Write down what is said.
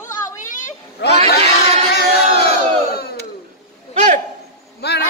Who are we? Hey!